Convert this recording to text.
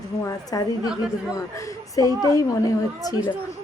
ধোঁয়া, চারিদিকে ধোঁয়া, সেইটাই মনে হচ্ছিল।